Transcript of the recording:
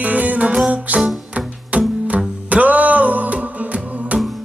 In a box. No.